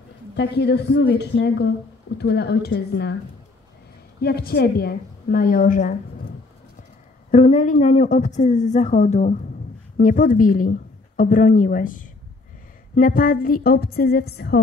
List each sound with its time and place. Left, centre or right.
0.4 s a woman's voice: left
4.2 s a woman's voice: left
7.2 s a woman's voice: left